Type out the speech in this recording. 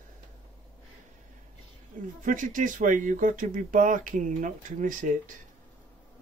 Put it this way, you've got to be barking not to miss it.